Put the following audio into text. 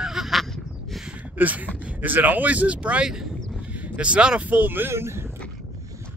Is it always this bright? It's not a full moon.